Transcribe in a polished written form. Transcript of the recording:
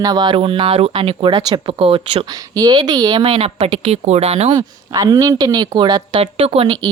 వారు ఉన్నారు అని కూడా చెప్పుకోవచ్చు. ఏది ఏమైనప్పటికీ కూడాను అన్నింటినీ కూడా తట్టుకొని.